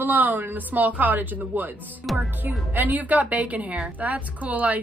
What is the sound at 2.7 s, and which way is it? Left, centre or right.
Speech, right.